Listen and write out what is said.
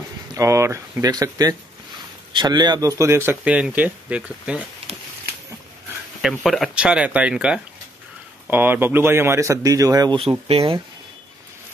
और देख सकते हैं छल्ले आप दोस्तों देख सकते हैं इनके, देख सकते हैं टेम्पर अच्छा रहता है इनका। और बबलू भाई हमारे सद्दी जो है वो सूतते हैं।